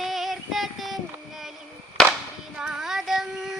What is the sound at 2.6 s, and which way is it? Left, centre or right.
Child singing, centre.